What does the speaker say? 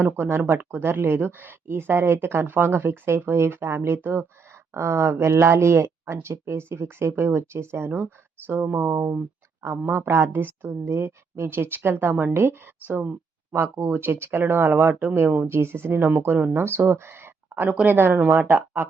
అనుకున్నాను, బట్ కుదరలేదు. ఈసారి అయితే కన్ఫామ్గా ఫిక్స్ అయిపోయి ఫ్యామిలీతో వెళ్ళాలి అని చెప్పేసి ఫిక్స్ అయిపోయి వచ్చేసాను. సో మా అమ్మ ప్రార్థిస్తుంది. మేము చర్చికి వెళ్తామండి. సో మాకు చర్చికి వెళ్ళడం అలవాటు. మేము జీసస్ని నమ్ముకొని ఉన్నాం. సో అనుకునేదాన్ని అనమాట. ఆ.